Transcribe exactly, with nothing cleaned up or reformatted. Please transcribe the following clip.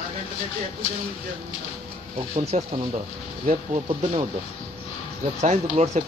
ఒక పని చేస్తాను ఉండు, రేపు పొద్దున్నే వద్దు, రేపు సాయంత్రం లోడ్.